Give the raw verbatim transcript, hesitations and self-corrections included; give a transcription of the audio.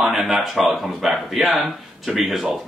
And that child comes back at the end to be his ultimate.